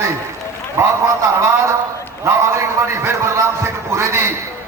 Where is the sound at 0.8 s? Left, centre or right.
Right.